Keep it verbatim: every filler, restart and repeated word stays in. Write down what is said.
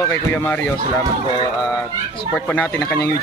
Kay Kuya Mario, salamat po. Uh, support po natin ang kanyang YouTube.